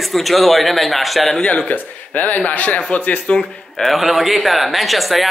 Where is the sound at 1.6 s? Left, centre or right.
Left.